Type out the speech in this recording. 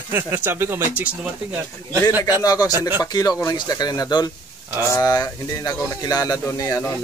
Sabi ko may chicks dumating ah. Hindi, nag-ano ako kasi nagpakilo ako ng isda kanina, Dol. Hindi na ako nakilala doon ni ano.